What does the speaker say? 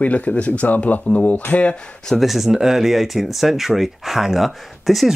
We look at this example up on the wall here. So this is an early 18th century hanger. This is